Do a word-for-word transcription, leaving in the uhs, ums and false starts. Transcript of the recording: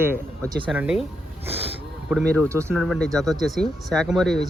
వచ్చేసానండి. ఇప్పుడు మీరు చూస్తున్నటువంటి జత వచ్చేసి శాఖమూరి.